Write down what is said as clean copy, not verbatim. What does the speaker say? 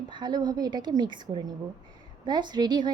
ভালোভাবে এটাকে মিক্স করে নিব। ব্যাস, রেডি হয়ে।